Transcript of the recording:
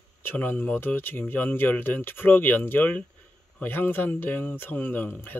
전원 모드, 지금 연결된 플러그 연결, 향상된 성능.